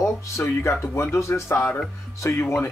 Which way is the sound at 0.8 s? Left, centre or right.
Left.